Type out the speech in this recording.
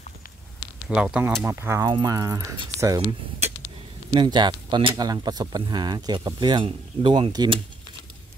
เราต้องเอามะพร้าวมาเสริม เนื่องจากตอนนี้กำลังประสบปัญหาเกี่ยวกับเรื่องด้วงกิน